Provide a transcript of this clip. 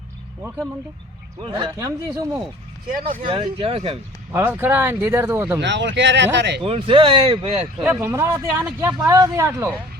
ઓળખે મન તો? કોણ છે? ખેમજી શું હું? શેનો ખેમજી? ક્યાં ખેમ? ભરત ખરા એને દીદાર જુઓ તમે. ના ઓળખે યાર તારે. કોણ છે એ ભાઈ? એ ભમરાળા, આને ક્યાં પાયો છે આટલો?